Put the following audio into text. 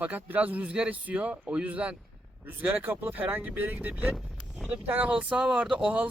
Fakat biraz rüzgar esiyor. O yüzden rüzgara kapılıp herhangi bir yere gidebilir. Burada bir tane halı saha vardı. O halı